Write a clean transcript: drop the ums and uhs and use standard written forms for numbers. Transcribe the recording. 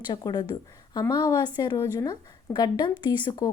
ఉంచకూడదు. అమావాస్య రోజున గడ్డం తీసుకో.